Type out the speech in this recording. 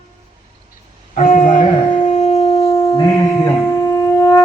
அடுத்ததாக நெய்வேத்தியம்.